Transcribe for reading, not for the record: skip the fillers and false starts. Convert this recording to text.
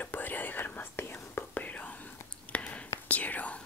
Lo podría dejar más tiempo, pero quiero.